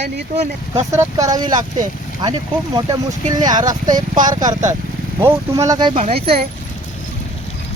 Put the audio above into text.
आणि इथून कसरत करावी लागते आणि खूप मोठ्या मुश्किलने हा रस्ता एक पार करतात. भाऊ, तुम्हाला काही म्हणायचं आहे?